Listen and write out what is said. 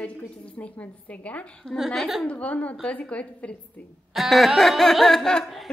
Които заснехме до сега, но най-съм доволна от този, който предстои.